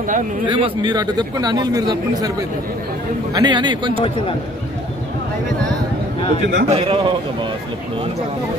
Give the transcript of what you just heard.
మీరు అటు తప్పుకుంటే అనిల్ మీరు తప్పుకుంటే సరిపోయింది. అని కొంచెం వచ్చిందా? అసలు ఇప్పుడు.